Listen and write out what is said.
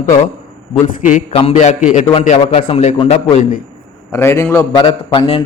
బుల్స్కి కంబ్యాక్కి ఎటువంటి అవకాశం లేకుండా పోయింది. రైడింగ్లో భరత్ 12.